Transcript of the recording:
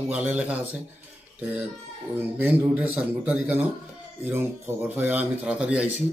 ওয়ালে লেখা আছে। তে মেইন রোডের সাইনবোর্ডটার এখানেও এরকম খবর পাইয়া আমি তাড়াতাড়ি আইছি।